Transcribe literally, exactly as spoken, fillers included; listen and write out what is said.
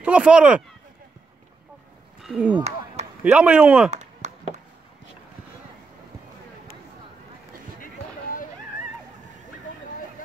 Kom maar, Varre. Oeh. Jammer, jongen.